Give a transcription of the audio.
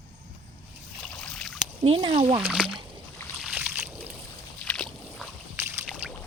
นี่นาหวาน